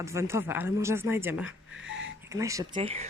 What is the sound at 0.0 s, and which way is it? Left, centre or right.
Speech, centre.